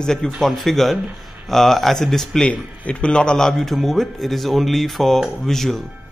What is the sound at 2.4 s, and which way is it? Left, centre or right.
A man's voice, centre.